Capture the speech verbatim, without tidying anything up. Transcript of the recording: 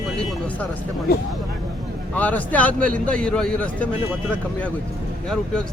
ಅಲ್ಲಿ ಒಂದು ಹೊಸ ರಸ್ತೆ ಮಾಡಿದ್ರು. ಆ ರಸ್ತೆ ಆದಮೇಲಿಂದ ಈ ರ- ಈ ರಸ್ತೆ ಮೇಲೆ ಒತ್ತಡ ಕಮ್ಮಿ ಆಗೋಯ್ತು. ಯಾರು ಉಪಯೋಗಿಸ್ತಾ.